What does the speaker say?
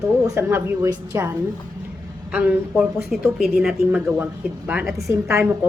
Ito, sa mga viewers dyan, ang purpose nito, pwede nating magawang headband. At the same time,